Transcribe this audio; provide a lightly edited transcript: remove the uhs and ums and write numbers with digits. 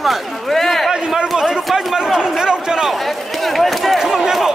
뒤로 빠지 말고, 뒤로 빠지 말고 주먹 내라고 했잖아. 주먹 내고.